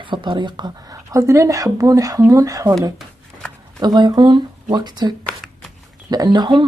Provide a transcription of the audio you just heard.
في طريقه. هذولين يحبون يحمون حولك، يضيعون وقتك، لأنهم.